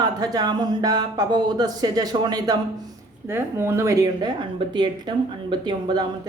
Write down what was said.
ചാമുണ്ട പബോധസ്യ ച ശോണിതം. ഇത് 3 വരിയുണ്ട്. 58ഉം 59-ാമത്തെ.